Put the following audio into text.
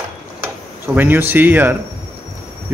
So when you see here,